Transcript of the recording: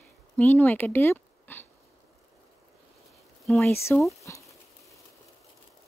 มีหน่วยกระดึบ หน่วยสุก